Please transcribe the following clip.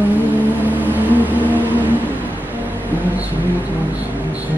一起的星星。